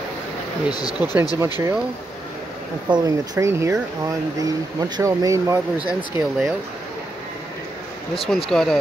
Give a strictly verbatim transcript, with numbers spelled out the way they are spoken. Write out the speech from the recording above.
This is Cool Trains in Montreal. I'm following the train here on the Montreal Main Modelers N-Scale layout. This one's got a